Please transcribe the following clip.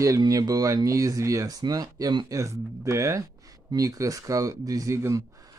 Мне была неизвестна. MSD, Micro Scale Design.